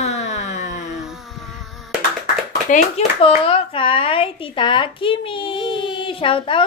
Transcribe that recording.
Thank you po kay Tita Kimi. Shout out.